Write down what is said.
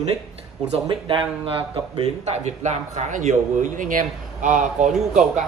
Unique, một dòng mic đang cập bến tại Việt Nam khá là nhiều với những anh em có nhu cầu ca.